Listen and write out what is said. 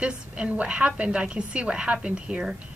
And what happened, I can see what happened here.